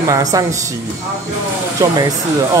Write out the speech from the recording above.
马上洗就没事了哦。